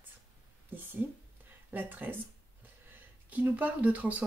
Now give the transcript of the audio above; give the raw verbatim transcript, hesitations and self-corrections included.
Ici, la treize, qui nous parle de transformation.